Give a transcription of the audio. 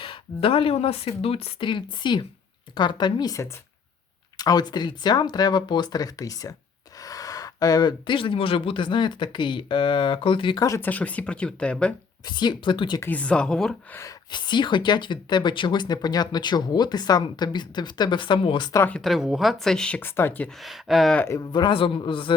Далі у нас ідуть стрільці. Карта місяць. А от стрільцям треба постерегтися. Тиждень може бути, знаєте, такий, коли тобі кажеться, що всі проти тебе, всі плетуть якийсь заговор, всі хочуть від тебе чогось непонятно чого, в тебе в самого страх і тривога. Це ще, кстати, разом з